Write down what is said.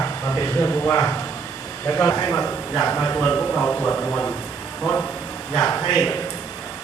มาเป็นเพื่อนผู้ว่า แล้วก็ให้มาอยากมาชวนพวกเราสวดมนต์เพราะอยากให้